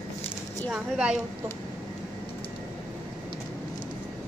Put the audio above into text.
Ihan hyvä juttu.